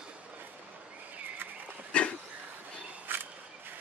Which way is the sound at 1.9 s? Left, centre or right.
Left.